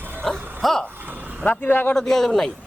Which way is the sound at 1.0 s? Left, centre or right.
Right.